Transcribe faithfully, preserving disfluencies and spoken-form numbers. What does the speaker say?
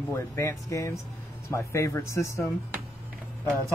Boy Advance games. It's my favorite system. Uh, it's